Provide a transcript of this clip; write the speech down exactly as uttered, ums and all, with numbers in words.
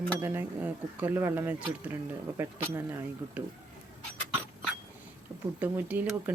തന്നെ കുക്കറിൽ വെള്ളം വെച്ച് കൊടുത്തിട്ടുണ്ട്. അപ്പോൾ പെട്ടെന്ന് തന്നെ ആയി കിട്ടും. പുട്ടും കുറ്റിയിൽ വെക്കണ.